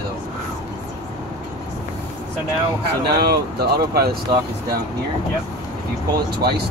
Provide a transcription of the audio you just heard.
So now, So now the autopilot stalk is down here. Yep. If you pull it twice.